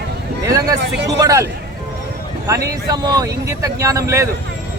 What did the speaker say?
నిజంగా సిగ్గుపడాలి. కనీసము ఇంగిత జ్ఞానం లేదు.